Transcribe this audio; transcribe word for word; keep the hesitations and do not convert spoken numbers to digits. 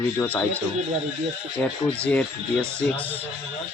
Video চাইছো। A to Z B S six.